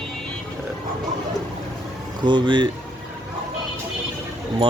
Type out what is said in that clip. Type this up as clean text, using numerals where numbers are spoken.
খুবই।